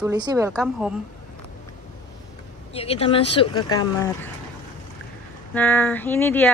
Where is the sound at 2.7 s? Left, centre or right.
Centre.